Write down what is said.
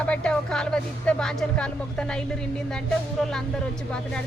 కాబట్టి ఒక కాలువ తీస్తే బాంచని కాలు మొక్కుతా నా ఇల్లు రిండిందంటే ఊరోళ్ళు అందరూ వచ్చి బతలాడితే.